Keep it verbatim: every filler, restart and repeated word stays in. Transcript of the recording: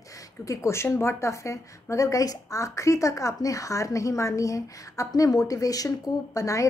क्योंकि क्वेश्चन बहुत टफ है। मगर गाइस आखिरी तक आपने हार नहीं माननी है, अपने मोटिवेशन को बनाए।